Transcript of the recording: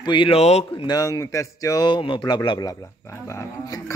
Vlog ng Tesjo, 뭐 blah blah blah blah blah.